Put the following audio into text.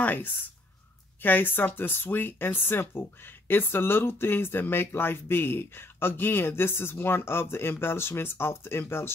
Nice. Okay, something sweet and simple. It's the little things that make life big. Again, this is one of the embellishments off the